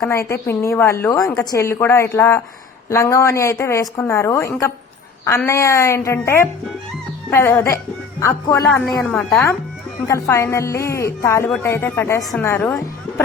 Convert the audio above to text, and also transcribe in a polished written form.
పక్కన అయితే పిన్ని వాళ్ళు, ఇంకా చెల్లి కూడా ఇట్లా లంగావని అయితే వేసుకున్నారు. ఇంకా అన్నయ్య ఏంటంటే అక్కువల అన్నయ్య అనమాట. ఇంకా ఫైనల్లీ తాళిబొట్టు అయితే కట్టేస్తున్నారు.